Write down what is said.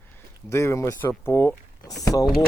Дивимося по салону.